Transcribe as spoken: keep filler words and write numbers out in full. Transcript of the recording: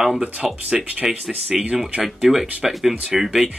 The top six chase this season, which I do expect them to be.